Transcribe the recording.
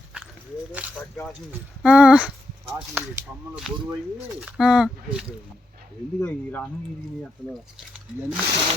ఏదో తగ్గాసింది. కాసింది, కొమ్మలు బరువు అయ్యి అయిపోయింది. ఎందుకు ఈ రకం ఇరిగినాయి అసలు ఇవన్నీ?